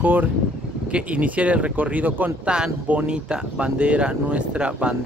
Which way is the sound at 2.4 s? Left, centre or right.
Centre.